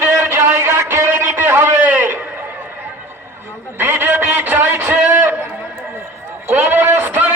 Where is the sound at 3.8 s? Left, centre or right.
Right.